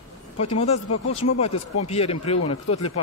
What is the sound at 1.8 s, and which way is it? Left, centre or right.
Speech, centre.